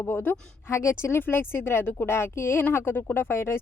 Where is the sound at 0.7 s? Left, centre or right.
Left.